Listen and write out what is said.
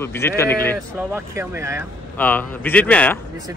Visit करने के लिए? स्लोवाकिया में आया। विजिट में आया? विजिट।